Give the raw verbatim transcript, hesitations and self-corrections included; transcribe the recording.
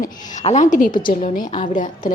అలాంటి నేపథ్యంలోనే ఆవిడ తన